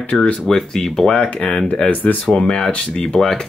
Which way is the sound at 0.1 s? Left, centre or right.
Left.